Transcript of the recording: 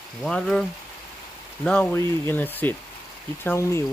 Water. Now where are you gonna sit? You tell me.